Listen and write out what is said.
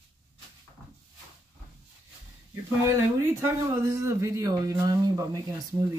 You're probably like, what are you talking about? This is a video, you know what I mean, about making a smoothie.